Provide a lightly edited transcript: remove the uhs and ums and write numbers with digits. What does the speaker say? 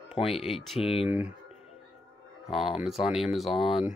0.18. It's on Amazon.